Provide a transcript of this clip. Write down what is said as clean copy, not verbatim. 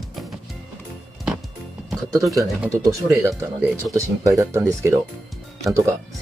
買った時はね、ほんと土書霊だったので、ちょっと心配だったんですけど、なんとか。